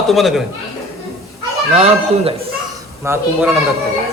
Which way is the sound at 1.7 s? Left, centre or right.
Right.